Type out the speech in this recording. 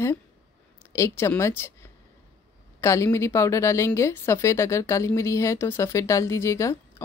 है। 1 चम्मच काली मिरी पाउडर डालेंगे। सफ़ेद अगर काली मिरी है तो सफ़ेद डाल दीजिएगा।